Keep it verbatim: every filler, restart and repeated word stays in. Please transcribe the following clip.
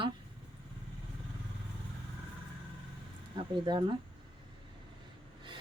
അപ്പോൾ ഇതാണ്.